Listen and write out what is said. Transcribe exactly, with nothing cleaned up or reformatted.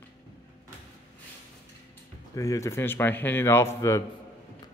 Then you have to finish by hanging off the.